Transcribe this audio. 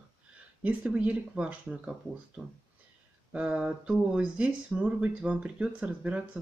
Если вы ели квашеную капусту, то здесь, может быть, вам придется разбираться.